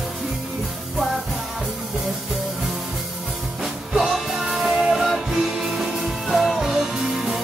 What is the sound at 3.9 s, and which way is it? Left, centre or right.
Music, centre.